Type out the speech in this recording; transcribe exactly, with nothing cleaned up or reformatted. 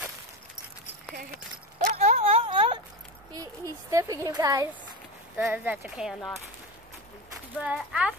Oh, oh, oh, oh. He, he's sniffing you guys. Uh, that's okay or not. But after.